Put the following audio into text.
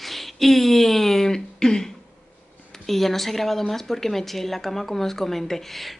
Y ya no se he grabado más porque me eché en la cama, como os comenté.